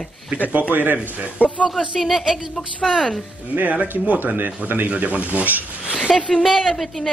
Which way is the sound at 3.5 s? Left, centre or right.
Right.